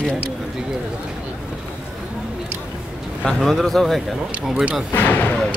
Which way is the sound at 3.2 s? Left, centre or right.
Centre.